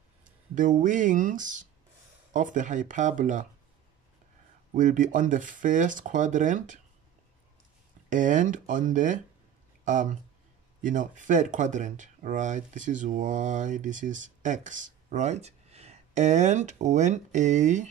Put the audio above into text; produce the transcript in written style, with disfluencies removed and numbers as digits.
The wings of the hyperbola will be on the first quadrant and on the third quadrant, right? This is y, this is x, right? And when a